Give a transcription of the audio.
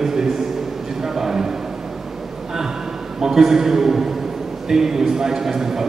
Vezes de trabalho. Ah, uma coisa que eu tenho no slide, mas não falei.